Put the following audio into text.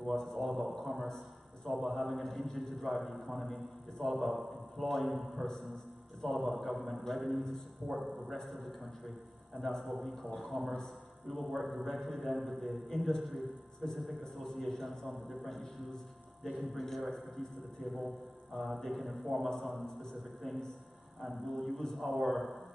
To us, it's all about commerce. It's all about having an engine to drive the economy. It's all about employing persons. It's all about government revenue to support the rest of the country. And that's what we call commerce. We will work directly then with the industry-specific associations on the different issues. They can bring their expertise to the table. They can inform us on specific things. And we'll use our